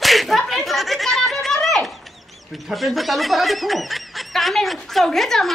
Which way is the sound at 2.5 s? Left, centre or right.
Centre.